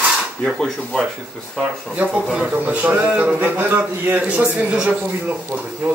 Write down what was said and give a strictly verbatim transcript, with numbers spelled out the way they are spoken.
Я хочу бачити старшого. Я покликав начальника Ще Р В Д. депутат є. Тільки щось він дуже повільно ходить. У нього